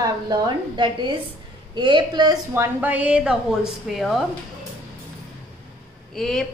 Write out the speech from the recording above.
Have learned, that is a plus 1 by a the whole square, a.